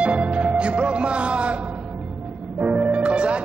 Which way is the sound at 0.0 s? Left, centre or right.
Right.